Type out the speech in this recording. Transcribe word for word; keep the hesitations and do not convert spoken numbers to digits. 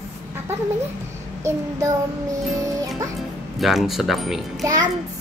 Apa namanya? Indomie apa? Dan Sedap Mie. Dan.